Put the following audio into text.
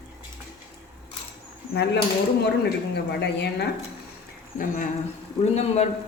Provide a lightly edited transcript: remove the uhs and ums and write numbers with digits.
நல்ல மொறு மொறுன்னு இருக்குங்க வடை. ஏன்னா நம்ம உளுந்தம்பருப்பு.